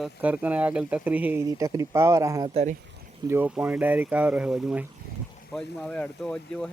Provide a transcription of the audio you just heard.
ઘરકને આગળ ટકરી છે, એ ટકરી પાવર હા. અત્યારે જો પાણી ડાયરેક્ટ આવે છે વજમાં. વજમાં હવે અડધો વજ જેવો.